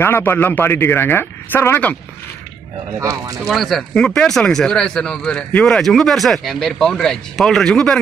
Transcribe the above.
கானா பாட்டெலாம் பாடிட்டு இருக்கிறாங்க. சார் வணக்கம். வணக்கம் சார். உங்கள் பேர் சொல்லுங்கள் சார். யுவராஜ் சார். நம்ம பேர் யுவராஜ். உங்கள் பேர் சார்? என் பேர் பவுன்ராஜ். பவுல்ராஜ். உங்கள் பேர்?